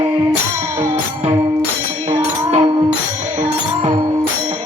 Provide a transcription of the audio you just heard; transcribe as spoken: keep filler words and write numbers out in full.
Shri Ram.